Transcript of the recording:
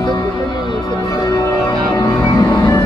Don't put on your knees.